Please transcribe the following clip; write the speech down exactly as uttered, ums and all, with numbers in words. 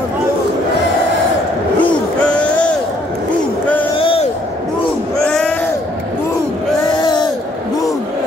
Boom! Boom! Boom! Boom! Boom!